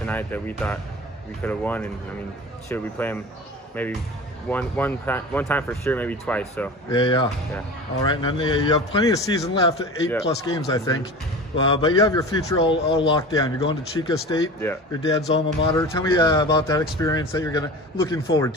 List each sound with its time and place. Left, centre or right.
0.0 s a man's voice: centre
7.0 s a man's voice: centre